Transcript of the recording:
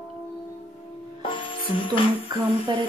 Sunt un câmp.